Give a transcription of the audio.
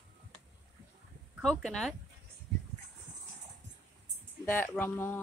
Coconut that Ramon